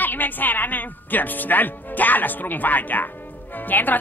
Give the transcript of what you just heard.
Όλοι με ξέρανε. Κύριε Ψιψιτέλ, και άλλα στρουμφάκια. Κέντρο.